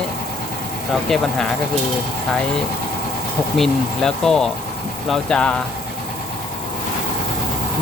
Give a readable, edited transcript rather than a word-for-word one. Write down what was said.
เราแก้ปัญหาก็คือใช้ 6 มิลแล้วก็ เราจะ